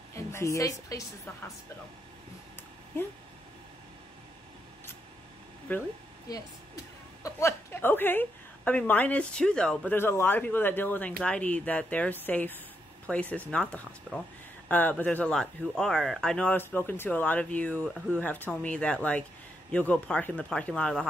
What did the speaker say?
And my safe place is the hospital. Yeah. Really? Yes. Okay. I mean, mine is too, though. But there's a lot of people that deal with anxiety that their safe place is not the hospital. But there's a lot who are. I know I've spoken to a lot of you who have told me that, like, you'll go park in the parking lot of the